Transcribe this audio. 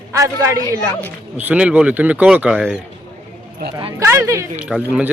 आज गाडी येईल. सुनील बोले, तुम्ही कवळ काळ आहे? काल दिली. काल म्हणजे.